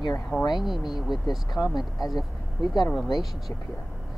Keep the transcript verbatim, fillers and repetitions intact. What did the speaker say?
You're haranguing me with this comment as if we've got a relationship here.